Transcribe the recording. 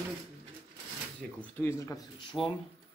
Wieków. Tu jest na przykład szłom.